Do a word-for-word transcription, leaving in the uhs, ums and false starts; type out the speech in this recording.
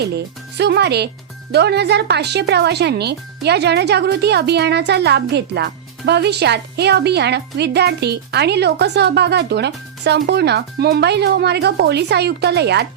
केले. सुमारे दोन हजार पाचशे प्रवाशांनी या जनजागृती अभियानाचा लाभ घेतला. भविष्यात हे अभियान विद्यार्थी आणि लोकसहभागातून संपूर्ण मुंबई लोहमार्ग पोलीस आयुक्तालयात.